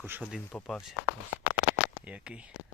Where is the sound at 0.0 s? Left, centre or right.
Centre.